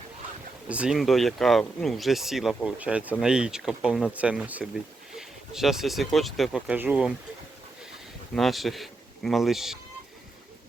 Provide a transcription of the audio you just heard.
Зіндо, яка, ну, вже сіла, виходить, на яєчко повноцінно сидить. Зараз, якщо хочете, покажу вам наших малышей.